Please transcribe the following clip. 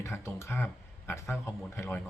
ทางตรงข้ามอาจสร้างฮอร์โมนไทรอยด์